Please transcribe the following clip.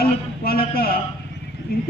వాళ్ళ యొక్క.